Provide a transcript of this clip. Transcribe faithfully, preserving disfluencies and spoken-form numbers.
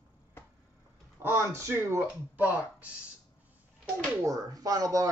On to box four. Final box.